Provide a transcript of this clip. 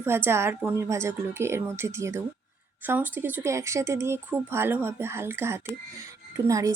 ভাজা আর পনির ভাজাগুলোকে এর মধ্যে দিয়ে দেবো। সমস্ত কিছুকে একসাথে দিয়ে খুব ভালোভাবে হালকা হাতে একটু নাড়িয়ে।